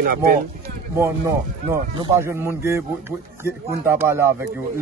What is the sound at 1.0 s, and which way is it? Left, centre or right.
A man's voice, centre.